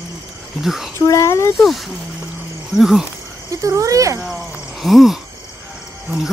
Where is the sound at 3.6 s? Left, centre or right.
Right.